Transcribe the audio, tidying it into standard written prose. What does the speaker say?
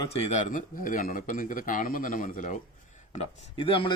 ചെയ്തായിരുന്നു. ഇത് കണ്ടോ, ഇപ്പം നിങ്ങൾക്ക് ഇത് കാണുമ്പോൾ തന്നെ മനസ്സിലാവും. കണ്ടോ, ഇത് നമ്മൾ.